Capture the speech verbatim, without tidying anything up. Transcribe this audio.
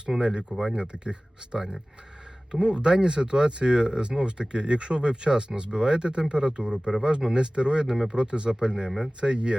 Основне лікування таких станів. Тому в даній ситуації, знову ж таки, якщо ви вчасно збиваєте температуру, переважно нестероїдними протизапальними, це є.